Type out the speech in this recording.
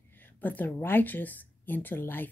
but the righteous into life.